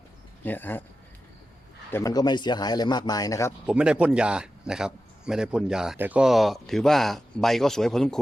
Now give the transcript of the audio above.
เนี่ยฮะ แต่มันก็ไม่เสียหายอะไรมากมายนะครับ ผมไม่ได้พ่นยานะครับ ไม่ได้พ่นยา แต่ก็ถือว่าใบก็สวยพอสมควร